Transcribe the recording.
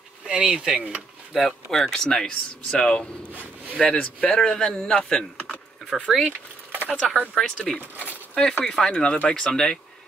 Anything that works nice. So that is better than nothing. And for free, that's a hard price to beat. If we find another bike someday,